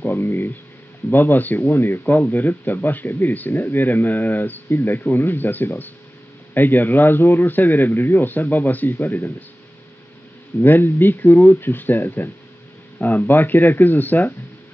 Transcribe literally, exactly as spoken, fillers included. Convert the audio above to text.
Kalmış. Babası onu kaldırıp da başka birisine veremez. İlla ki onun rızası lazım. Eğer razı olursa verebilir, yoksa babası icbar edemez. Vel bikru tüste'zen. Bakire kız ise.